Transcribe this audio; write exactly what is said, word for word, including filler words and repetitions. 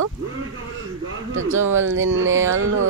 Juvvaladinne, Alluri.